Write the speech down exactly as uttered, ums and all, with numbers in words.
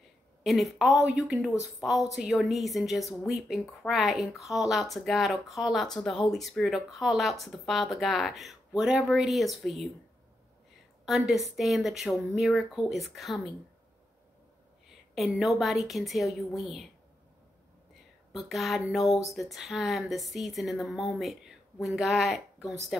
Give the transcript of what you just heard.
And if all you can do is fall to your knees and just weep and cry and call out to God or call out to the Holy Spirit or call out to the Father God, whatever it is for you, understand that your miracle is coming and nobody can tell you when. But God knows the time, the season, and the moment when God gonna step